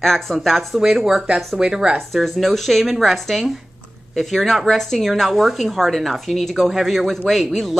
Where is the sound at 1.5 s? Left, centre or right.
Centre.